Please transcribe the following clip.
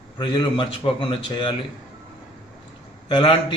ప్రజలు మర్చిపోకుండా చేయాలి. ఎలాంటి